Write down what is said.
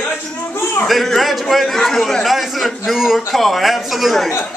They graduated to a nicer, newer car, absolutely.